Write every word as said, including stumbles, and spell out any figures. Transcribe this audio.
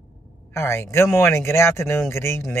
All right. Good morning, good afternoon, good evening.